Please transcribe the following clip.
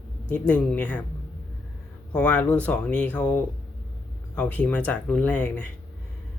นิดนึงนะครับ เพราะว่ารุ่น 2 นี่เขา เอาพิมพ์มาจากรุ่นแรกนะ